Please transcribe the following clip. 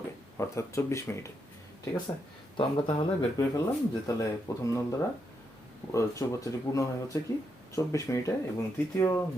অর্থাৎ 24 মিনিটে। ঠিক আছে, তো আমরা তাহলে বের করে ফেললাম যে তাহলে প্রথম নল দ্বারা চৌবাচ্চাটি পূর্ণ হয় হচ্ছে কি 24 মিনিটে এবং দ্বিতীয়।